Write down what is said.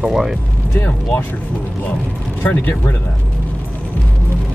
The light. Damn washer fluid low. I'm trying to get rid of that.